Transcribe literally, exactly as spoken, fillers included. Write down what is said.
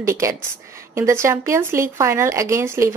Decades. In the Champions League final against Liverpool.